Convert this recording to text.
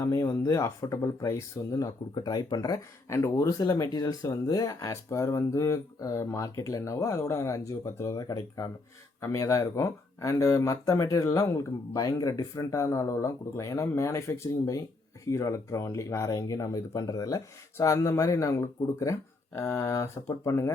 எல்லாமே வந்து affordable price வந்து நான் கொடுக்க ட்ரை பண்ணுறேன். அண்ட் ஒரு சில மெட்டீரியல்ஸ் வந்து ஆஸ் பர் வந்து மார்க்கெட்டில் என்னவோ அதோட ஒரு 5-10 ரூபா தான் கிடைக்காம கம்மியாக தான் இருக்கும். அண்டு மற்ற மெட்டீரியல்லாம் உங்களுக்கு பயங்கர டிஃப்ரெண்ட்டான அளவுலாம் கொடுக்கலாம். ஏன்னா manufacturing by Hero Electro only, வேறு எங்கேயும் நம்ம இது பண்ணுறதில்ல. ஸோ அந்த மாதிரி நான் உங்களுக்கு கொடுக்குறேன். சப்போர்ட் பண்ணுங்கள்.